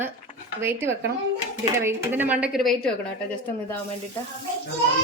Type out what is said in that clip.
Wait വെക്കണം. ഇതിന്റെ മണ്ടയ്ക്ക് ഒരു വെയിറ്റ് വെക്കണം കേട്ടോ, ജസ്റ്റ് ഒന്ന് ഇതാവാൻ വേണ്ടിയിട്ട്.